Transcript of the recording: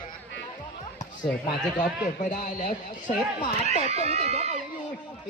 เสิร์ฟมาเจกอบเก็บไปได้แล้วเซฟมาตบตรงนี้ติดบล็อกเอายังอยู่